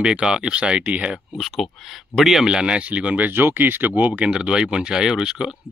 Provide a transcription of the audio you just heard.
का इप्सा IT है उसको बढ़िया मिलाना है सिलिकॉन बेस, जो कि इसके गोब के अंदर दवाई पहुंचाए और इसको।